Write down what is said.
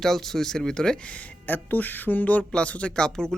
সুইসের ভিতরে এত সুন্দর, প্লাস হচ্ছে কাপড়গুলো।